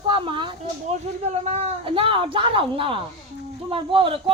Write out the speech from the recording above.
কমা। বউ শুনবে না। না, দাঁড়াও না, তোমার বউরে।